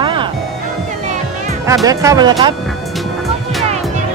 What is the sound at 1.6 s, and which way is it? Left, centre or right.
Speech, centre.